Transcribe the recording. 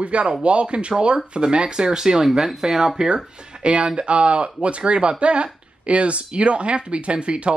We've got a wall controller for the MaxxAir ceiling vent fan up here. And what's great about that is you don't have to be 10 feet tall.